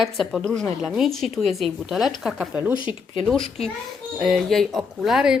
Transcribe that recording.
Torebce podróżnej dla Mici, tu jest jej buteleczka, kapelusik, pieluszki, jej okulary.